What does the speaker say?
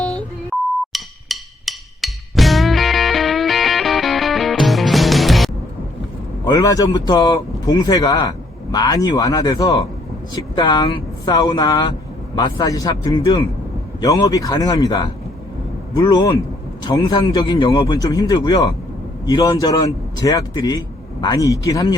얼마 전부터 봉쇄가 많이 완화돼서 식당, 사우나, 마사지샵 등등 영업이 가능합니다. 물론 정상적인 영업은 좀 힘들고요. 이런저런 제약들이 많이 있긴 합니다.